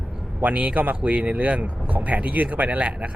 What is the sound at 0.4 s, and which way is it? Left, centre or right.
Speech, right.